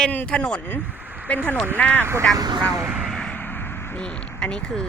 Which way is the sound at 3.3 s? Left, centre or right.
Left.